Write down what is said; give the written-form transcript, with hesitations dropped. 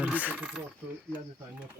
Просто, я не знаю, ну.